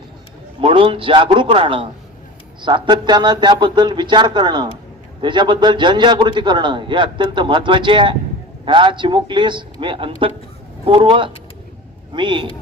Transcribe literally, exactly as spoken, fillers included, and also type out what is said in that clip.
म्हणून जागरूक राहणं, सातत्यानं त्याबद्दल विचार करणं, त्याच्याबद्दल जनजागृती करणं हे अत्यंत महत्वाचे आहे. ह्या चिमुकलीस मी अंतपूर्व मी.